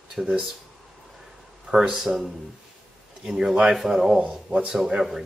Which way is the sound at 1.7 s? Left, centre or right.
Centre.